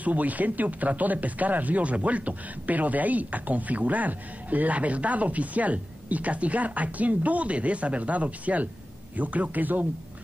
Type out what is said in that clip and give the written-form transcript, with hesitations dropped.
Hubo y gente trató de pescar a río revuelto, pero de ahí a configurar la verdad oficial y castigar a quien dude de esa verdad oficial, yo creo que es un